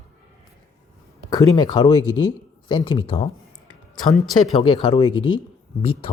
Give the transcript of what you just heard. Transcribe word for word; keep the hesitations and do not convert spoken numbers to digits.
그림의 가로의 길이 센티미터, 전체 벽의 가로의 길이 미터.